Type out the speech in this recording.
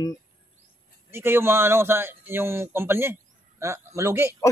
Di kayo maano sa inyong kumpanya. Na malugi. Oh.